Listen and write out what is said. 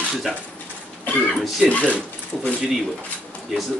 事长，是我们现任不分区立委，也是。